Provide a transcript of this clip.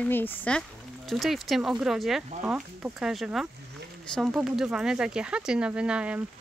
Miejsce. Tutaj w tym ogrodzie, o, pokażę wam, są pobudowane takie chaty na wynajem.